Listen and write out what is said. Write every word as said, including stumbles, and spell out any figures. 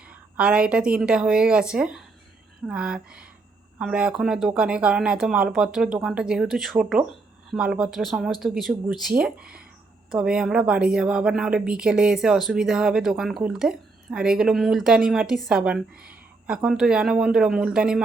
আড়াইটা তিনটা হয়ে গেছে, আর আমরা এখনও দোকানে, কারণ এত মালপত্র, দোকানটা যেহেতু ছোট, মালপত্র সমস্ত কিছু গুছিয়ে তবে আমরা বাড়ি যাব। আবার নাহলে বিকেলে এসে অসুবিধা হবে দোকান খুলতে। আর এগুলো মুলতানি মাটির সাবান। এখন তো জানো বন্ধুরা, মুলতানি।